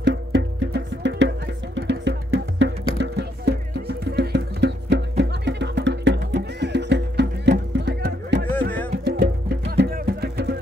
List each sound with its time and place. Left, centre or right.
0.0 s music: right